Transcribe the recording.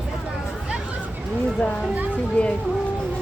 Лиза, сидеть.